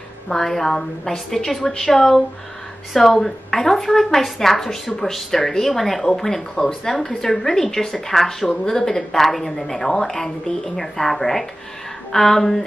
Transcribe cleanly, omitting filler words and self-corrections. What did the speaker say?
My stitches would show. So I don't feel like my snaps are super sturdy when I open and close them because they're really just attached to a little bit of batting in the middle and the inner fabric.